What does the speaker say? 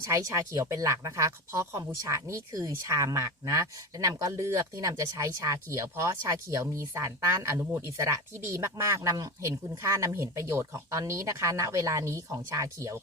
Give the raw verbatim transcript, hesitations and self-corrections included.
ใช้ชาเขียวเป็นหลักนะคะ เพราะคอมบูชานี่คือชาหมักนะ และนำก็เลือกที่นำจะใช้ชาเขียว เพราะชาเขียวมีสารต้านอนุมูลอิสระที่ดีมากๆนำเห็นคุณค่านำเห็นประโยชน์ของตอนนี้นะคะ ณเวลานี้ของชาเขียว